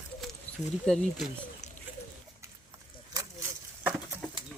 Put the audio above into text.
ચોરી કરવી પડી.